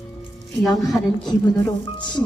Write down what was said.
귀향하는 기분으로.